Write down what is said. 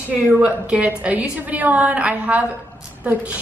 To get a YouTube video on. I have the